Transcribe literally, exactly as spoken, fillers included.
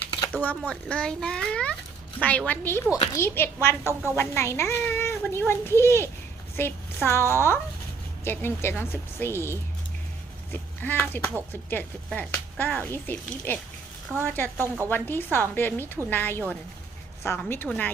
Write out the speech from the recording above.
ตัวหมดเลยนะ ใส่วันนี้บวกยี่สิบเอ็ดวันตรงกับวันไหนนะ วันนี้วันที่สิบสอง เจ็ดหนึ่งเจ็ดสองสิบสี่ สิบห้าสิบหกสิบเจ็ดสิบแปดสิบเก้ายี่สิบยี่สิบเอ็ดก็จะตรงกับวันที่สองเดือนมิถุนายน สองมิถุนาย